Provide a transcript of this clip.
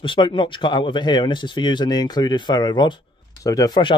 Bespoke notch cut out of it here, and this is for using the included ferro rod. So we do a fresh